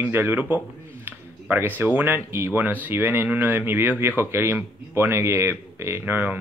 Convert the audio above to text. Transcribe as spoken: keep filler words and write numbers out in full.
Del grupo para que se unan. Y bueno, si ven en uno de mis videos viejos que alguien pone que eh, no.